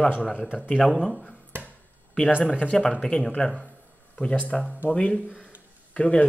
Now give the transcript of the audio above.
O la retráctil A1, pilas de emergencia para el pequeño, claro. Pues ya está, móvil, creo que.